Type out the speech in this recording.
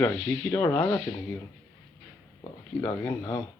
রাগ, ঝিকির আবার রাগ আছে নাকি ওর? বাবা, কি রাগের নাম।